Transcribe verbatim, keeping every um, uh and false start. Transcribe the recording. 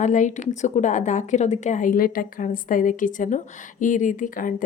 Lightings ಕೂಡ ಅದು ಹಾಕಿರೋದಕ್ಕೆ ಹೈಲೈಟಾಗಿ ಕಾಣಿಸ್ತಾ ಇದೆ ಕಿಚನು. ಈ ರೀತಿ ಕಾಣ್ತಾ.